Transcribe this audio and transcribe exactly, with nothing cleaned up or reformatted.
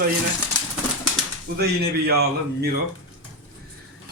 Da yine bu da yine bir yağlı Miro.